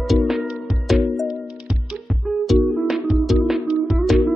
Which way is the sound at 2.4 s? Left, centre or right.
Centre.